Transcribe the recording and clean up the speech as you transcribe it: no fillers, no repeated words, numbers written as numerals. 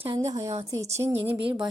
Kendi hayatı için yeni bir